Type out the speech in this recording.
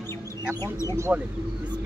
এখন ফুটবলে।